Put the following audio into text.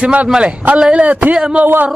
Timaad ma leh. Alla ilaah TMO waa.